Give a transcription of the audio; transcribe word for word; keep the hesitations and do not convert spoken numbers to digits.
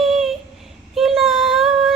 நிலா.